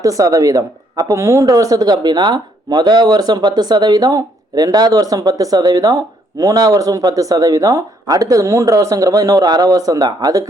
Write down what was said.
10%. அப்போ 3 வருஷத்துக்கு அப்படின்னா மொதல் வருஷம் 10%, ரெண்டாவது வருஷம் 10%, மூணாவது வருஷம் 10%, அடுத்தது 3 வருஷங்கிற போது இன்னும் ஒரு அரை வருஷம் தான். அதுக்கு.